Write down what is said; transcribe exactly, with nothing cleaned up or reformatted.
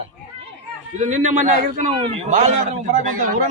ಇದು ನಿನ್ನೆ ಮೊನ್ನೆ ಆಗಿರ್ಕ ನಾವು.